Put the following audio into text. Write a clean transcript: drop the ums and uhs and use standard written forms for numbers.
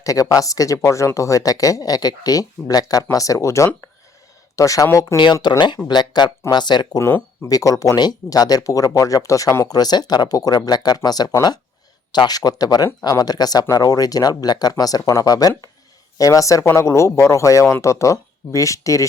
থেকে 5 কেজি পর্যন্ত হয়ে থাকে এক একটি ব্ল্যাক কার্প মাছের ওজন। তো শামুক নিয়ন্ত্রণে ব্ল্যাক কার্প মাছের কোনো বিকল্প নেই। যাদের পুকুরে পর্যাপ্ত শামুক রয়েছে তারা পুকুরে ব্ল্যাক কার্প মাছের পোনা চাষ করতে পারেন। আমাদের কাছে আপনারা original black carp মাছের পোনা পাবেন। এই মাছের পোনাগুলো বড় হয়ে অন্তত 20-30।